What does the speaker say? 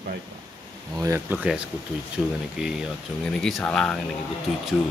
Baik, Pak. Oh ya lho guys, kudu ijo ngene iki, aja ngene iki salah, ngene iki kudu ijo.